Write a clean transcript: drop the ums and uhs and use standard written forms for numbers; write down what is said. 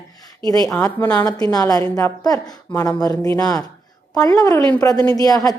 இதை ஆத்ம ஞானத்தினால் அறிந்த அப்பர் மனம் வருந்தினார். பல்லவர்களின் பிரதிநிதியாக